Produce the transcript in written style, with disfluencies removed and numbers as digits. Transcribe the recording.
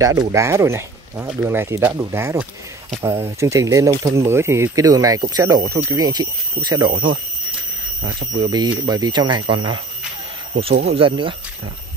Đã đủ đá rồi này. Đó, đường này thì đã đủ đá rồi. Chương trình lên nông thôn mới thì cái đường này cũng sẽ đổ thôi quý vị anh chị, cũng sẽ đổ thôi. Đó, bởi vì trong này còn một số hộ dân nữa. Đó.